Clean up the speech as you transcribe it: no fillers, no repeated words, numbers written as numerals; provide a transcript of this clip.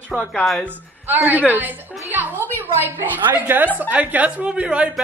Truck, guys. All right, guys, we'll be right back. I guess we'll be right back.